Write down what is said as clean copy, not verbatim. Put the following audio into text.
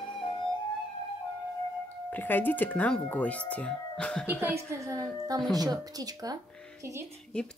Приходите к нам в гости. И, конечно же, там еще птичка сидит. И.